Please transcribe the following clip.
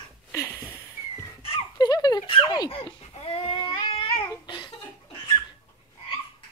They're playing.